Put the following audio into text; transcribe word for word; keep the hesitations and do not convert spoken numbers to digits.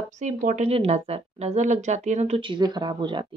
सबसे इम्पोर्टेंट है नज़र। नज़र लग जाती है ना तो चीज़ें ख़राब हो जाती हैं।